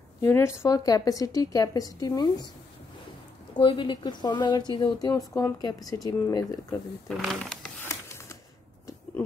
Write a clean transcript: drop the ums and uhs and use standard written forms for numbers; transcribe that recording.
Units for capacity, capacity means कोई भी liquid form में अगर चीज़ें होती हैं उसको हम कैपेसिटी में मेजर कर देते हैं।